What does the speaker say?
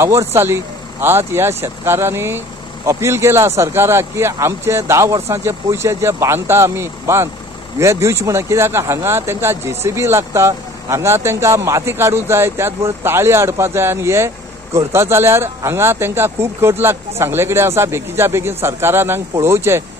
Verse जाली. आज ह्या शेतकारांनी अपील केला सरकाराक की आमचे 10 वर्सांचे पयशे जे बांदता आमी बांद हे दिवचे म्हणून, कित्याक हांगा तांकां JCB लागता, हांगा तांकां माती काडूंक जाय, त्याच बरोबर ताळी हाडपाक जाय आनी हे करता जाल्यार हांगा तांकां खूब खर्च लागता. सांगले कडेन आसा बेगीच्या बेगीन सरकारान हांगा पळोवचें.